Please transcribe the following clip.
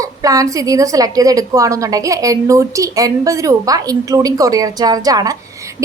Plants ഇതിൽ നിന്ന് select ചെയ്ത് എടുക്കുകയാണെന്നുണ്ടെങ്കിൽ 880 രൂപ including courier charge ആണ്.